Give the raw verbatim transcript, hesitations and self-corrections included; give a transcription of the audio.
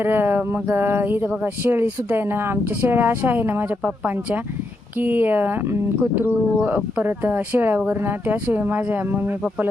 तर मग इथं बघा शेळीसुद्धा आहे ना, आमच्या शेळ्या अशा आहे ना माझ्या पप्पांच्या की कुत्रू परत शेळ्या वगैरे ना त्या असे माझ्या मम्मी पप्पाला.